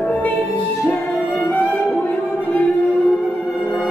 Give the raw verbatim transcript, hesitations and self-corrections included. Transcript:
Mint senki olyan jó.